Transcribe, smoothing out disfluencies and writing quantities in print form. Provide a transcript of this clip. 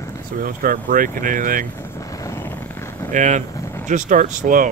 so we don't start breaking anything. And just start slow.